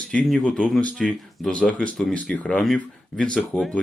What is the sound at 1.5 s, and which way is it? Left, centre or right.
Speech, left.